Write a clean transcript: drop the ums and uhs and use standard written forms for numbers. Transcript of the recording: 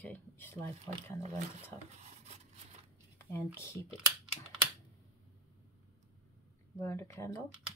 Okay, just light white candle on the top and keep it. Burn the candle.